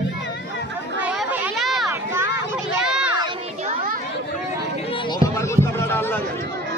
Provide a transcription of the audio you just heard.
भैया।